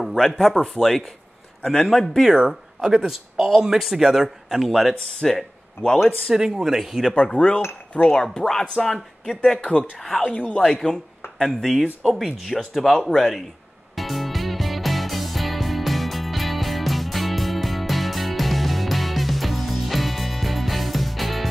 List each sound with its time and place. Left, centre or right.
0.0 s a man's voice: centre
2.3 s speech: centre
3.1 s a man's voice: centre
5.2 s speech: centre
6.0 s speech: centre
7.2 s speech: centre
9.6 s speech: left
10.5 s speech: centre
11.3 s a man's voice: centre
13.9 s music: centre